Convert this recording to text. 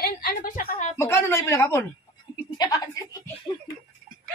Ano ba siya kahapon? Magkano na ipon niya kahapon?